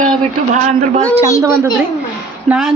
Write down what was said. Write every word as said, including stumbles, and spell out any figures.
ಬಿಟ್ಟು ಭಾಳ ಅಂದ್ರೆ ಭಾಳ ಚಂದ ಬಂದದ್ರಿ. ನಾನು.